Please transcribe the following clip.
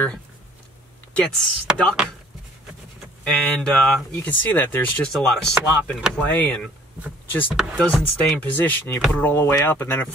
Gets stuck, and you can see that there's just a lot of slop and play and just doesn't stay in position. You put it all the way up and then it